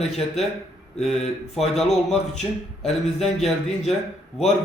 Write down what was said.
Memlekette faydalı olmak için elimizden geldiğince var.